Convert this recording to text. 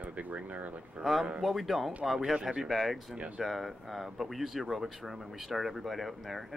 Have a big ring there, like for? Well, we don't. We have heavy bags, and but we use the aerobics room, and we start everybody out in there.